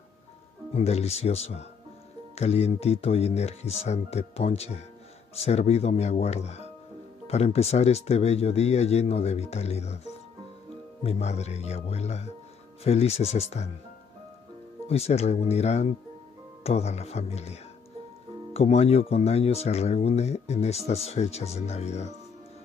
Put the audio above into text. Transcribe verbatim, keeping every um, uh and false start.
Un delicioso, calientito y energizante ponche servido me aguarda para empezar este bello día lleno de vitalidad. Mi madre y abuela felices están. Hoy se reunirán toda la familia, como año con año se reúne en estas fechas de Navidad.